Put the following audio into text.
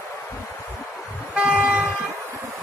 (no speech)